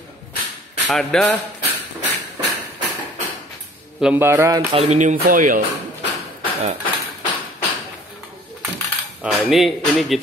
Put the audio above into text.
Ada lembaran aluminium foil. Nah, ini.